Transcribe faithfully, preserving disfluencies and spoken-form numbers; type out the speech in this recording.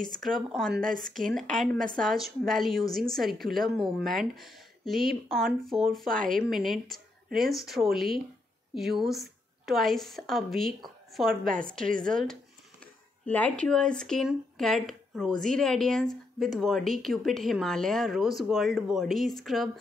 Scrub on the skin and massage while using circular movement. Leave on for five minutes. Rinse thoroughly. Use twice a week for best result. Let your skin get rosy radiance with Body Cupid Himalaya Rose Gold Body Scrub.